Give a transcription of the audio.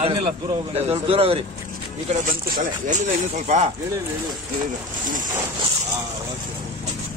ಸ್ವಲ್ಪ ದೂರ ಬರ್ರಿ. ಈ ಕಡೆ ಬಂತು ತಲೆ. ಎಲ್ಲಿದೆ ಇನ್ನೂ ಸ್ವಲ್ಪ?